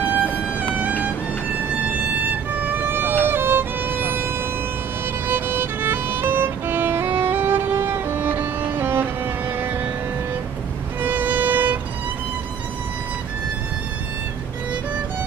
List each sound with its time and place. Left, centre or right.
0.0 s music: right
1.9 s violin: right
5.3 s violin: right
11.0 s violin: right